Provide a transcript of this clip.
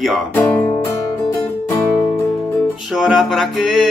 Ó. Chorar pra quê?